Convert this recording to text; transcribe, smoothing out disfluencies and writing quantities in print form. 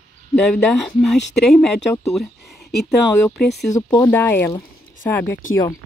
Deve dar mais de 3 metros de altura. Então, eu preciso podar ela, sabe? Aqui, ó.